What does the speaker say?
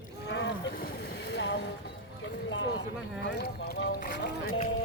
โซ่สิมาหา